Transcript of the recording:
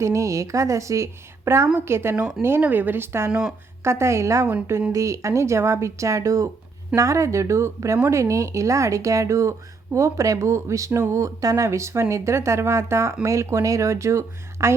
ఏకాదశి ప్రాముఖ్యతను నేను వివరిస్తాను. కథ ఇలా ఉంటుంది అని జవాబిచ్చాడు. నారదుడు బ్రహ్ముడిని ఇలా అడిగాడు. ఓ ప్రభు, విష్ణువు తన విశ్వనిద్ర తర్వాత మేల్కొనే రోజు.